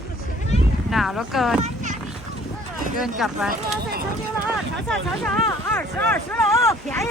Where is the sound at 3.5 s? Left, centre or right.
Right.